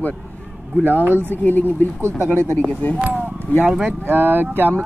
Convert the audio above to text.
गुलाल से खेलेंगे बिल्कुल तगड़े तरीके से। यहाँ पे मैं